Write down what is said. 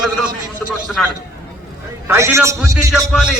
మీ ముందుకు వస్తున్నాడు. తగిన బుద్ధి చెప్పాలి.